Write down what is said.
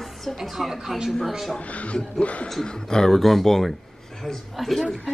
And call it controversial. All right, we're going bowling. I can't.